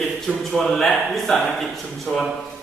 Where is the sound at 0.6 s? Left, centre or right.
Centre.